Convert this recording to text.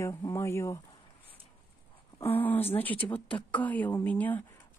Мое. Значит, вот такая у меня.